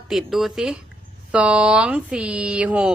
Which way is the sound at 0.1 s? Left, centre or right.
Centre.